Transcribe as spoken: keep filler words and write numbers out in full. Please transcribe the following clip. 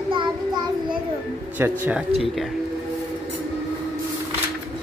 अच्छा अच्छा ठीक है।